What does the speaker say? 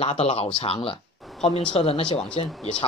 拉得老长了，后面车的那些网线也插。